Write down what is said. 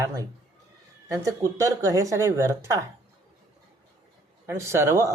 नाही. त्यांचे कुतर्क हे सगळे व्यर्थ आहे. आणि सर्व.